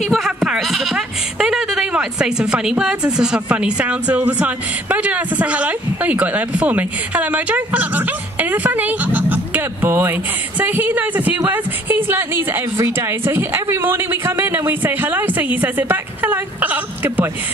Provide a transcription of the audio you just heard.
People have parrots as a pet. They know that they might say some funny words and some funny sounds all the time. Mojo knows to say hello. Oh, you got it there before me. Hello, Mojo. Hello, Mojo. And is it funny? Good boy. So he knows a few words. He's learnt these every day. So every morning we come in and we say hello. So he says it back. Hello. Hello. Good boy.